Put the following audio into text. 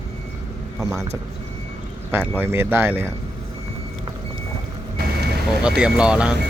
ประมาณสัก800 เมตรได้เลยครับ โอ้ก็เตรียมรอแล้วครับ